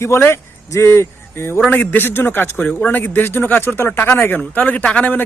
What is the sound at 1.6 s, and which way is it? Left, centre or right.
Speech, left.